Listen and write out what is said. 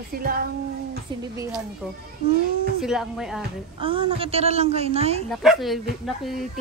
Sila ang sinibihan ko. Sila ang may-ari. Ah, nakitira lang kayo, Nay? Nakitira.